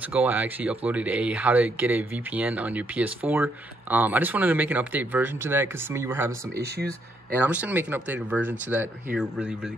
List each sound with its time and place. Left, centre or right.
0.1 s speech: centre
6.5 s speech: right
7.3 s speech: centre